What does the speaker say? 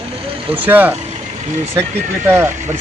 ಬಹುಶಃ ಈ ಶಕ್ತಿಪೀಠ.